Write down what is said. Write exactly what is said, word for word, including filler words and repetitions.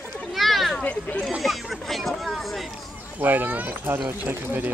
Now. Do you repent of your sins? Wait a minute, how do I take a video?